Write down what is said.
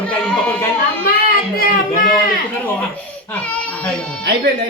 అయిపోయింది.